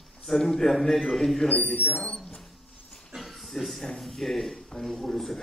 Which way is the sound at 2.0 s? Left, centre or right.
Left.